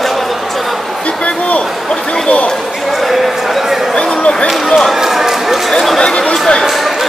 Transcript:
힘 빼고 허리 세우고 배 눌러, 배 눌러, 배 눌러. 이기고 있다 이거.